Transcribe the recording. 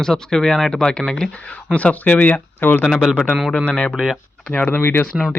Subscribe ചെയ്യാനായിട്ട് ബാക്കിയുണ്ടെങ്കിൽ ഒന്ന് subscribe ചെയ്യുക. അതുപോലെ തന്നെ ബെൽ ബട്ടൺ കൂടി ഒന്ന് എനേബിൾ ചെയ്യുക. അപ്പോൾ ഞാൻ അവിടുന്ന് വീഡിയോസിന്.